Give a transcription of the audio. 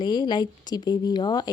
လေးလိုက်ကြည့်ပေးပြီးတော့။